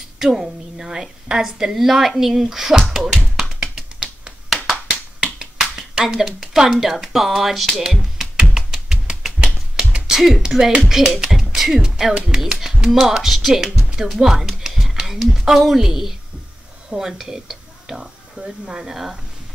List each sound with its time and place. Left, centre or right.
0.2 s a woman's voice: centre
3.0 s tap: centre
5.2 s finger snapping: centre
6.0 s speech: centre
8.5 s a sound: centre
10.2 s a woman's voice: centre
14.7 s a sound: centre
15.2 s a woman's voice: centre